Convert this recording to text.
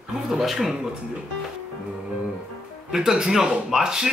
생각보다 맛있게 먹는 것 같은데요? 일단 중요한 거, 맛이.